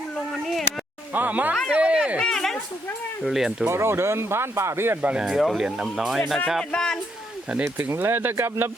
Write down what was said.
ลงมานี่นะ มาสิ ทุเรียนทุเรียน เราเดินผ่านป่าเรียนไปเลยเดียว ทุเรียนน้ำน้อยนะครับ บ้าน อันนี้ถึงแล้วนะครับน้ำ